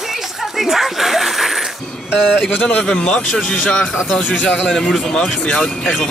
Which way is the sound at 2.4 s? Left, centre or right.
Left.